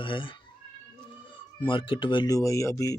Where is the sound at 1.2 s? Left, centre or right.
Left.